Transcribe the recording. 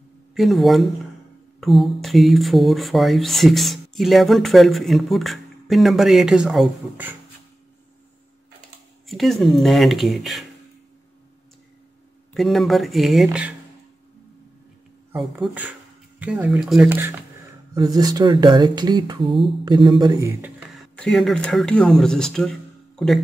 Pin 1, 2, 3, 4, 5, 6, 11, 12 input. Pin number 8 is output. It is NAND gate. Pin number 8 output. Okay, I will connect resistor directly to pin number 8. 330 ohm resistor connect.